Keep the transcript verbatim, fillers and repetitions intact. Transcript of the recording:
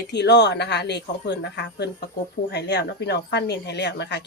ที่รอนะคะเลขของเพิ่นนะคะ เพิ่นประกบผู้ให้แล้วเนาะพี่น้องฟันเน้นให้แล้วนะคะ